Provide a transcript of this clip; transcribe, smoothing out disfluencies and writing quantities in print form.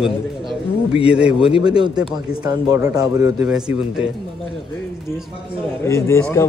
वो भी ये देख, वो नहीं बने होते पाकिस्तान बॉर्डर टावर होते, वैसे ही बनते हैं। इस देश का।